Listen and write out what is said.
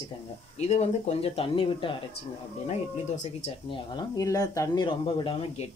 வச்சுக்கோங்க. இது வந்து கொஞ்சம் தண்ணி விட்டு அரைச்சிங்க அப்படின்னா இட்லி தோசைக்கு சட்னி ஆகலாம். இல்லை தண்ணி ரொம்ப விடாமல்.